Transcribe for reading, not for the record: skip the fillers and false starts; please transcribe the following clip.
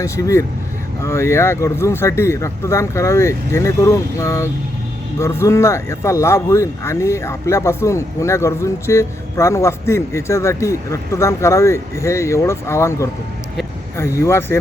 शिबिर या गरजूंसाठी रक्तदान करावे, जेणेकरून गरजूंना याचा लाभ होईल आणि आपल्यापासून कोण्या गरजूंचे प्राण वाचतील, याच्यासाठी रक्तदान करावे, हे एवढंच आवाहन करतो. युवा सेना.